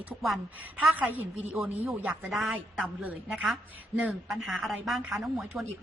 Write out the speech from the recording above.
ทุกวัน ถ้าใครเห็นวิดีโอนี้อยู่อยากจะได้ตำเลยนะคะ 1. ปัญหาอะไรบ้างคะน้องหมวยทวนอีก